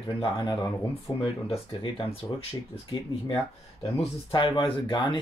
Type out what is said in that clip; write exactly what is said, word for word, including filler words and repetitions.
Wenn da einer dran rumfummelt und das Gerät dann zurückschickt, es geht nicht mehr, dann muss es teilweise gar nicht.